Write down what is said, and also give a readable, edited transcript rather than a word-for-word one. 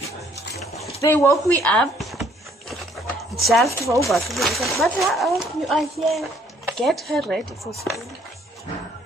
They woke me up just for Vaseline. But you are here. Get her ready for school.